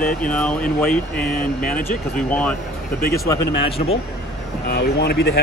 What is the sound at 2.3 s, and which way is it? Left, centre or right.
Speech, centre.